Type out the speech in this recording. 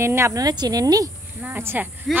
আপনারা চেনেননি? আচ্ছা।